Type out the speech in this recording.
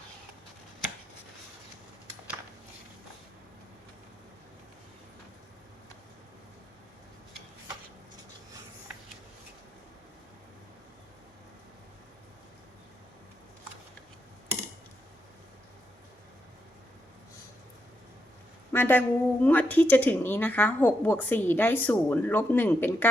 มาดูงวดที่จะถึงนี้นะคะ6บวก4ได้0ลบ1เป็น